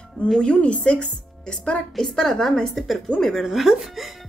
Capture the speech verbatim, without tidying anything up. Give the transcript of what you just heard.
Muy unisex. Es para, es para dama este perfume, ¿verdad?